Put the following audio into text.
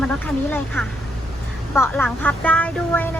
มารถคันนี้เลยค่ะ เบาะหลังพับได้ด้วยนะ